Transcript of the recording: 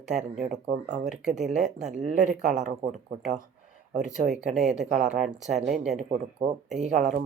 തിരഞ്ഞെടുക്കും. അവർക്കിതിൽ നല്ലൊരു കളറ് കൊടുക്കും കേട്ടോ. അവർ ചോദിക്കണ ഏത് കളറാണെന്ന് വെച്ചാൽ ഞാൻ കൊടുക്കും. ഈ കളറ്.